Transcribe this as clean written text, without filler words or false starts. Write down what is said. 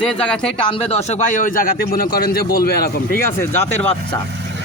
যে জায়গা থেকে টানবে দর্শক ভাই ওই জায়গাতে মনে করেন যে বলবে এরকম, ঠিক আছে, জাতের বাচ্চা।